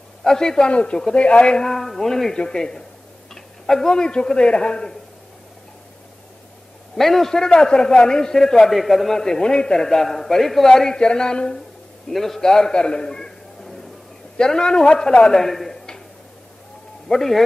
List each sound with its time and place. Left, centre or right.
0.2 s a man's voice: centre
1.7 s a man's voice: centre
7.0 s a man's voice: centre
12.1 s a man's voice: centre
17.1 s a man's voice: centre